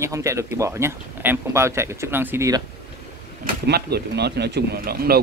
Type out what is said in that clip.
Nhưng không chạy được thì bỏ nhé, em không bao chạy cái chức năng CD đâu. Cái mắt của chúng nó thì nói chung là nó cũng lâu.